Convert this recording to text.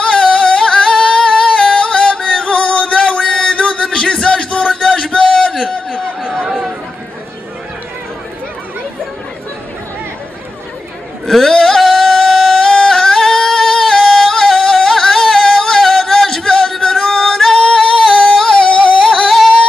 Miɣuda widud n ci sajdur n lajbal. Lajbal bruna.